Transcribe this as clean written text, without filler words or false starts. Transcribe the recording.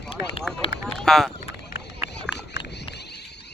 ஆ.